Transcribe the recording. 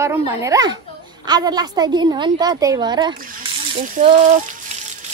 गरौँ भनेर। आज लास्ट दिन हो नि त, त्यही भएर यसो।